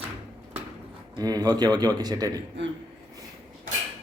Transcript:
Okay okay okay, set అయిపోయింది.